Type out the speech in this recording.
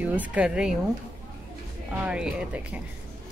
Use कर रही हूँ। और ये देखें।